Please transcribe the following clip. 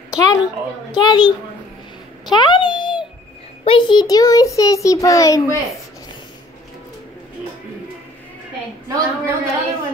Catty, Catty, Catty! What's she doing, Sissy Buns? Okay. No, no, the other one.